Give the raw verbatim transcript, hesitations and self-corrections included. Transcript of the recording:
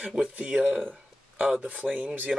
With the, uh, uh, the flames, you know.